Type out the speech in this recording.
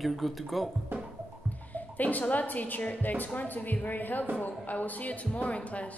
You're good to go. Thanks a lot, teacher. That's going to be very helpful. I will see you tomorrow in class.